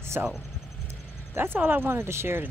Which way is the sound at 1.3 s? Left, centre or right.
Right.